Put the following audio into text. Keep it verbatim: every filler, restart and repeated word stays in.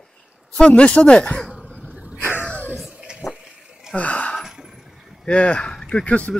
Fun this, isn't it? Yeah, good customer.